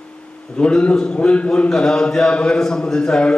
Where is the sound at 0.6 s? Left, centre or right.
Left.